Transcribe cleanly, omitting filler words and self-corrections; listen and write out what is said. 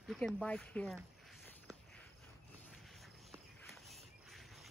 You can bike here.